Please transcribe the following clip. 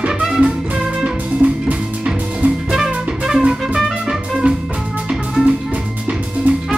(no speech)